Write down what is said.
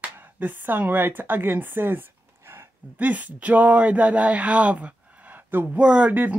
The songwriter again says, this joy that I have, the world did